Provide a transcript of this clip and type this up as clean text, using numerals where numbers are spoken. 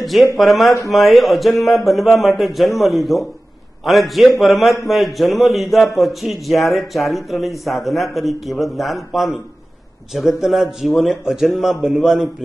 જે પરમાત્માએ અજન્મા બનવા માટે જન્મ લીધો અને જે પરમાત્માએ જન્મ લીધા પછી જ્યારે ચારિત્ર લઈ સાધના કરી, કેવળ જ્ઞાન પામી જગતના જીવોને અજન્મા બનવાની.